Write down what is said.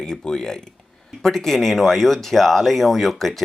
జరిగిపోయాయి. ఇప్పటికే నేను అయోధ్య ఆలయం యొక్క